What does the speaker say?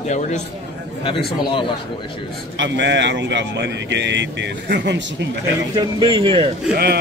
Yeah, we're just having a lot of electrical issues. I'm mad I don't got money to get anything. I'm so mad. You shouldn't be here.